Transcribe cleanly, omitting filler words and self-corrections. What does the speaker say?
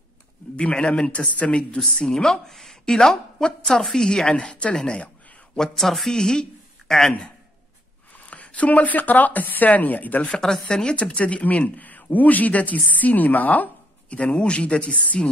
بمعنى من تستمد السينما، إلى والترفيه عنه، حتى لهنايا والترفيه عنه. ثم الفقرة الثانية، إذا الفقرة الثانية تبتدئ من وجدت السينما، إذا وجدت السينما.